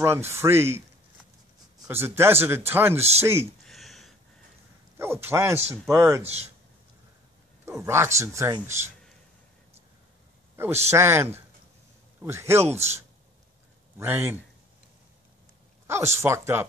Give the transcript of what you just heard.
Run free, because the desert had turned to sea. There were plants and birds. There were rocks and things. There was sand. There was hills. Rain. I was fucked up.